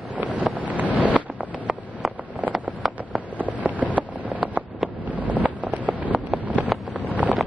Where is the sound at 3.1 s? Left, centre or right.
Right.